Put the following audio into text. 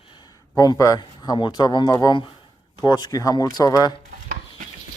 Pompę hamulcową nową, tłoczki hamulcowe.